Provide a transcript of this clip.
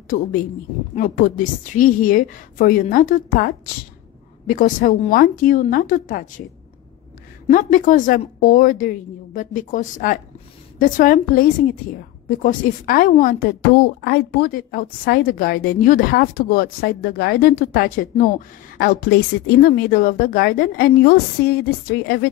To obey me. I'll put this tree here for you not to touch because I want you not to touch it. Not because I'm ordering you, but because that's why I'm placing it here. Because if I wanted to, I'd put it outside the garden. You'd have to go outside the garden to touch it. No, I'll place it in the middle of the garden and you'll see this tree every